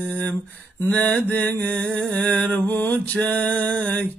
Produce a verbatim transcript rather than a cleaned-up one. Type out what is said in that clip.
Nedir bu çek?